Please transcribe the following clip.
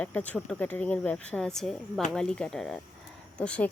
একটা ছোট্ট ক্যাটারিংয়ের ব্যবসা আছে, বাঙালি ক্যাটারার। তো।